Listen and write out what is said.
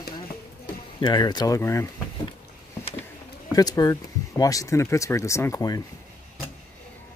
Yeah, I hear a telegram. Pittsburgh, Washington to Pittsburgh, the Sun Queen.